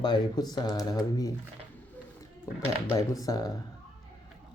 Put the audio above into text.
ใบพุทรานะครับพี่ๆขุนแผนใบพุทรา